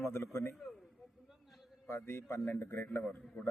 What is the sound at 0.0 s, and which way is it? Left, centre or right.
Speech, left.